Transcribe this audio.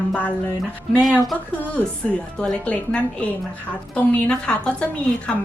ำบรรพ์เลยนะคะ แมวก็คือเสือตัวเล็กๆ นั่นเองนะคะ ตรงนี้นะคะก็จะมีคำ